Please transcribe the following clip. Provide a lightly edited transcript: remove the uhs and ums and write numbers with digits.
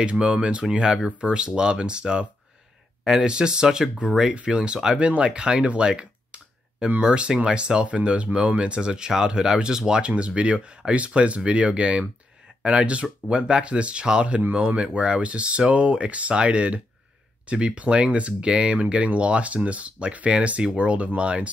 Moments when you have your first love and stuff. And it's just such a great feeling. So I've been like kind of like immersing myself in those moments as a childhood. I was just watching this video. I used to play this video game, and I just went back to this childhood moment where I was just so excited to be playing this game and getting lost in this like fantasy world of mine.